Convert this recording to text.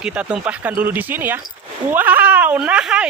Kita tumpahkan dulu di sini ya. Wow, nice.